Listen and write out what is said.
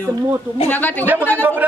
Moto. Nakati. Ndiye muzimva kuti.